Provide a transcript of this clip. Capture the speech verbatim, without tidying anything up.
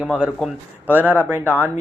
அதிகமாக இருக்கும். பதினாறாம் பாயிண்ட் ஆன்மீக.